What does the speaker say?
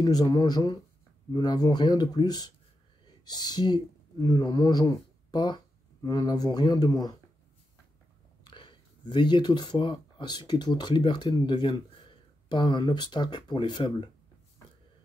Nous en mangeons, nous n'avons rien de plus. Si nous n'en mangeons pas, nous n'en avons rien de moins. Veillez toutefois à ce que votre liberté ne devienne pas un obstacle pour les faibles.